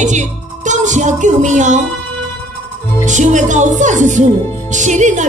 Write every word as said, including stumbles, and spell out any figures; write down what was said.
感谢救命哦！想袂到这一次是恁来。